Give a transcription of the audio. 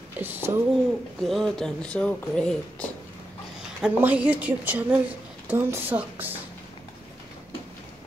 It's so good and so great. And my YouTube channel don't sucks.